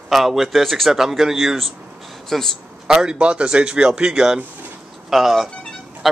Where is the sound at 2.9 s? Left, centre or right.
Centre.